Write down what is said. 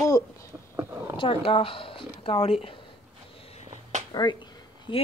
Look. Sorry, guys. I got it. Alright. You